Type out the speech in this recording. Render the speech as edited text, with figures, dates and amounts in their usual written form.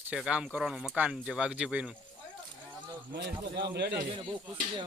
છે કામ કરવાનું મકાન જે વાઘજીભાઈનું. બહુ ખુશી છે.